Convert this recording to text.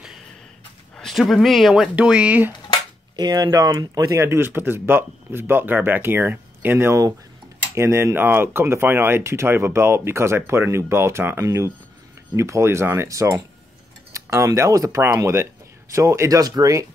Stupid me, I went dooey. And only thing I do is put this belt guard back here, and then come to find out I had too tight of a belt because I put a new belt on, new pulleys on it. So that was the problem with it. So it does great.